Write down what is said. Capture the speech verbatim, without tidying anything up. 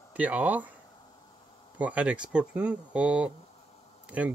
A på R X-porten og en.